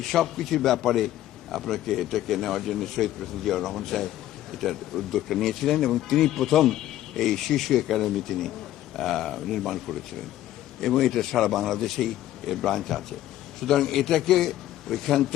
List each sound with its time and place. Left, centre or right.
0.1 s a man's voice: centre